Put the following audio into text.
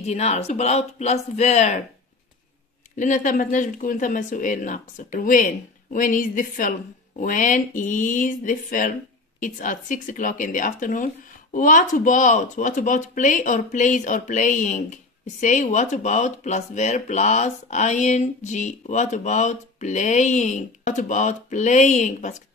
Dinars. About plus verb، لأن ثم تنجم تكون ثم سؤال ناقص. When is the film? When is the film? It's at 6 o'clock in the afternoon. What about play or plays or playing? You say what about plus verb plus ing. What about playing? What about playing? Parce.